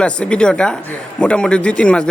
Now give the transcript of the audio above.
আছে ভিডিওটা মোটামুটি 2-3 মাস।